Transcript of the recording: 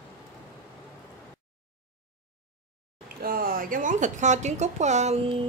Rồi cái món thịt kho trứng cút.